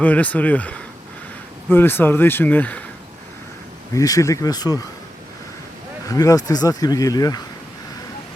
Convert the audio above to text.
Böyle sarıyor. Böyle sardığı için de yeşillik ve su biraz tezat gibi geliyor.